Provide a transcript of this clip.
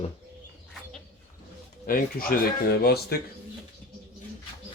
En köşedekine bastık.